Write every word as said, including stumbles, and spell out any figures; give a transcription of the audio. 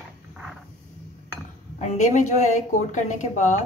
अंडे में जो है कोट करने के बाद।